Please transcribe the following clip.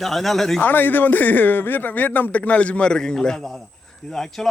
அதனால ஆனால் இது வந்து வியட்நாம் டெக்னாலஜி மாதிரி இருக்குங்களே. அதான். இது ஆக்சுவலாக.